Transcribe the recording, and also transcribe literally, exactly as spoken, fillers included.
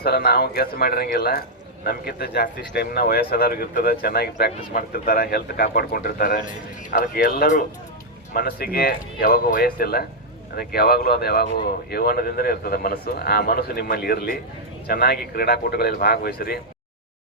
ಸಲ ನಾವು ಗೆಸ್ ಮಾಡಿರಂಗಿಲ್ಲ, ನಮ್ಗಿಂತ ಜಾಸ್ತಿ ಸ್ಟೆಮಿನಾ ವಯಸ್ಸಾದವ್ರಿಗೆ ಇರ್ತದೆ. ಚೆನ್ನಾಗಿ ಪ್ರಾಕ್ಟೀಸ್ ಮಾಡ್ತಿರ್ತಾರೆ, ಹೆಲ್ತ್ ಕಾಪಾಡ್ಕೊಂಡಿರ್ತಾರೆ. ಅದಕ್ಕೆ ಎಲ್ಲರೂ ಮನಸ್ಸಿಗೆ ಯಾವಾಗೂ ವಯಸ್ಸಿಲ್ಲ, ಅದಕ್ಕೆ ಯಾವಾಗಲೂ ಅದು ಯಾವಾಗೂ ಯೌವನದಿಂದಲೇ ಇರ್ತದೆ ಮನಸ್ಸು. ಆ ಮನಸ್ಸು ನಿಮ್ಮಲ್ಲಿ ಇರಲಿ. ಚೆನ್ನಾಗಿ ಕ್ರೀಡಾಕೂಟಗಳಲ್ಲಿ ಭಾಗವಹಿಸ್ರಿ.